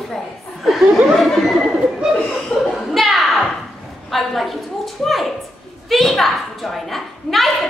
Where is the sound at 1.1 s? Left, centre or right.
Centre.